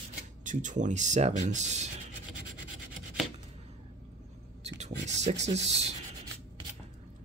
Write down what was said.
Two 27s. Two 26s.